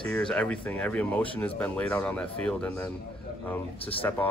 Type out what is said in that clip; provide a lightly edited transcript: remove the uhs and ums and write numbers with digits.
Tears, everything, every emotion has been laid out on that field, and then to step off.